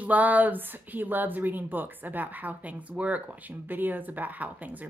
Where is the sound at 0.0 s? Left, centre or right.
Right.